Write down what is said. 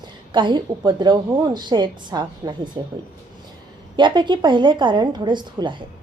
काही उपद्रव होऊन शेत साफ नाहीसे होईल. यापैकी पहिले कारण थोडे स्थूल आहे.